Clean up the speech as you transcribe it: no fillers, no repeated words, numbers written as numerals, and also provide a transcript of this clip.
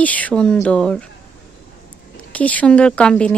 সুন্দর, কি সুন্দর কম্বিনেশন।